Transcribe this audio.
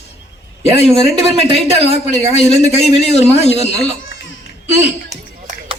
ஏன்னா இவங்க ரெண்டு பேருமே டைட்டா லாக் பண்ணிருக்காங்க. இதுல இருந்து கை வெளியே வருமா? இவர் நல்லா.